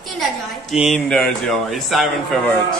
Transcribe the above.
Kinder Joy. Kinder Joy, it's Simon favorite.